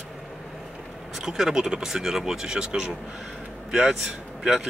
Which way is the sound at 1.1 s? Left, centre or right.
Centre.